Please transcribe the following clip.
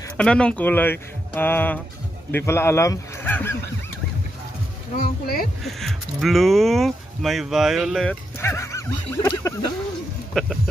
Ano nung kulay? Ah, di pala alam. Ano ang kulay? Blue, may violet.